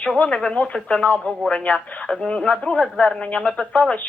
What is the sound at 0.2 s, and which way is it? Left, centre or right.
Speech, centre.